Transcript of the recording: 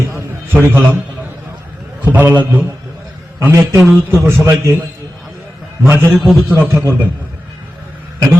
শরীক হলাম, খুব ভালো লাগলো। আমি একটা অনুরোধ করবো সবাইকে, মাজারের পবিত্র রক্ষা করবেন। এখন।